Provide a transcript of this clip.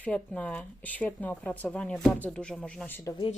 Świetne, świetne opracowanie, bardzo dużo można się dowiedzieć.